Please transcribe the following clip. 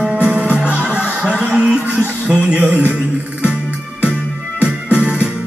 첫사랑 그 소녀는.